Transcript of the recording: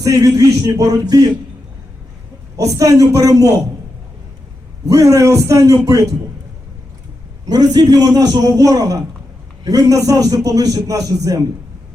Цій відвічній боротьбі останню перемогу, виграє останню битву. Ми розіб'ємо нашого ворога, і він назавжди полишить нашу землю.